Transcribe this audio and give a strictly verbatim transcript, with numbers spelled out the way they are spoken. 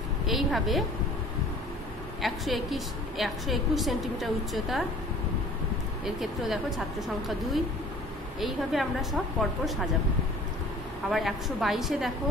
এইভাবে একশো একুশ একশো একুশ সেন্টিমিটার উচ্চতা, এর ক্ষেত্রেও দেখো ছাত্র সংখ্যা দুই। এইভাবে আমরা সব পরপর সাজাবো। আবার একশো বাইশে দেখো।